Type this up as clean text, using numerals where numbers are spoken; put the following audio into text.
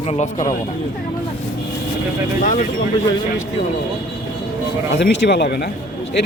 আপনার লস করাবো না। আচ্ছা, মিষ্টি ভালো হবে না?